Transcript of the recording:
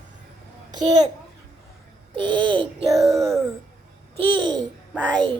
เขต ที่เจอ ที่ไป